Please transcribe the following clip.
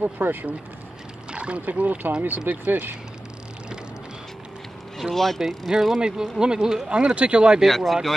Overpressure him. It's going to take a little time. He's a big fish. Your live bait. Here, let me. I'm going to take your live bait rod. Go